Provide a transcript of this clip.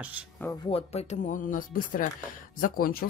Вот, поэтому он у нас быстро закончился.